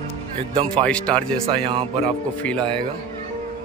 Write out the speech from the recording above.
एकदम 5 स्टार जैसा यहाँ पर आपको फील आएगा।